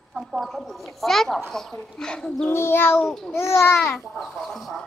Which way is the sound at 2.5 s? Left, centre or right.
Left.